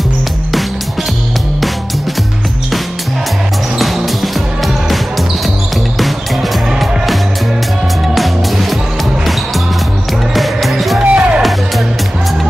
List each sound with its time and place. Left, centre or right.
3.7 s music: centre
8.1 s music: centre
10.3 s music: centre
11.1 s music: right